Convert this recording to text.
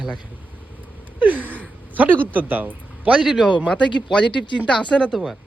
সঠিক উত্তর দাও, পজিটিভ হও। মাথায় কি পজিটিভ চিন্তা আসে না তোমার?